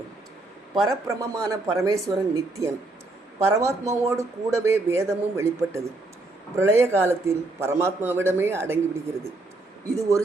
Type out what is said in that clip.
பரபிரமமான பரமேஸ்வரன் நித்தியன். பரமாத்மாவோடு கூடவே வேதமும் வெளிப்பட்டது. பிரளய காலத்தில் பரமாத்மாவிடமே அடங்கிவிடுகிறது. இது ஒரு